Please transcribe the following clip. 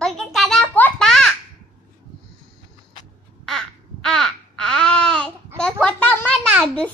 Pergi ke dalam kotak. Ke kotak mana ada?